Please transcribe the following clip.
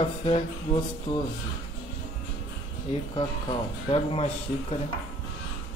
Café gostoso e cacau. Pega uma xícara.